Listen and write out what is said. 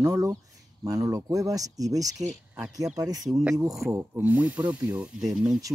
Manolo Cuevas, y veis que aquí aparece un dibujo muy propio de Menchu.